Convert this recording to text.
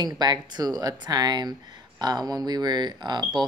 Think back to a time when we were both.